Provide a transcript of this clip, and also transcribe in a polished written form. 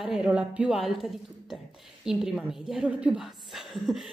Ero la più alta di tutte, in prima media ero la più bassa.